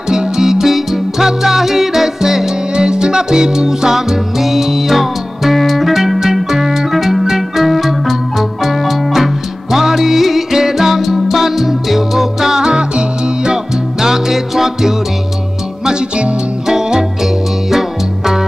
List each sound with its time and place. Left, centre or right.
0.1 s music: right
2.7 s music: right
6.9 s music: centre; by 13.6 s right
14.0 s music: centre
16.6 s music: centre